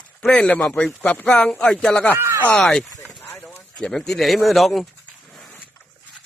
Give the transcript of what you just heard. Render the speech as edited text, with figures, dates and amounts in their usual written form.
เปล่นเลยมาไปปรับกลางไอ้จระกะไอ้ อย่ามันติดเลยมือดอก